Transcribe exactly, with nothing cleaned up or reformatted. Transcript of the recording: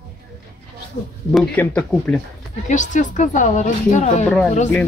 Был кем-то куплен. Так я ж тебе сказала, разбираю. Забрали, блин.